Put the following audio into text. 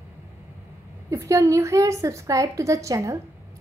If you're new here, subscribe to the channel.